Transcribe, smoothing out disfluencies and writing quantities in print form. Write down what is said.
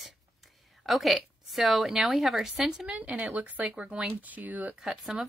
Okay, so now we have our sentiment, and it looks like we're going to cut some of